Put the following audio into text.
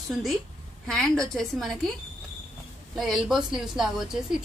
వస్తుంది. హ్యాండ్ వచ్చేసి మనకి ఇట్లా ఎల్బో స్లీవ్స్ లాగా వచ్చేసి.